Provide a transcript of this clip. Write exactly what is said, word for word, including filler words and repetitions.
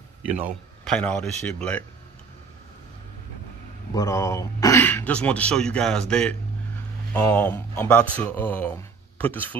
You know, paint all this shit black. But um, just wanted to show you guys that. Um, I'm about to uh, put this.